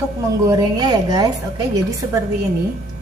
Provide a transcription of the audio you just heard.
Untuk menggorengnya ya guys. Oke, jadi seperti ini.